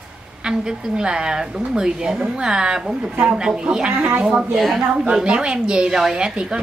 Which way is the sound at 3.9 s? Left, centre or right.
Right.